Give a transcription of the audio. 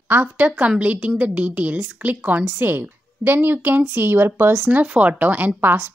After completing the details, click on Save. Then you can see your personal photo and passport.